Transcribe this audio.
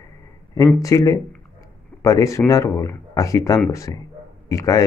En Chile parece un árbol agitándose y cae.